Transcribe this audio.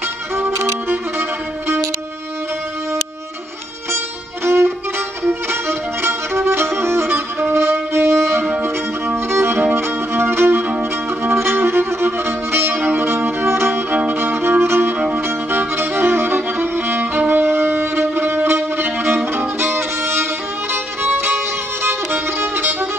(no speech)